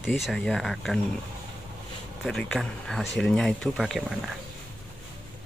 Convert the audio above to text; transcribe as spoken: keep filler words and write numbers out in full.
Jadi saya akan berikan hasilnya itu bagaimana.